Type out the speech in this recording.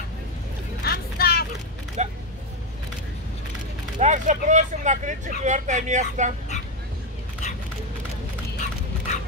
Амстаф. Да. Также просим накрыть четвертое место.